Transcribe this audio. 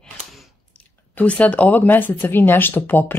Tu sad ovog meseca vi nešto popravljate.